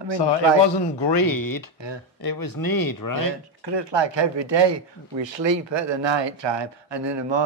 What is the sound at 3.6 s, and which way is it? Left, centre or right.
Speech, right.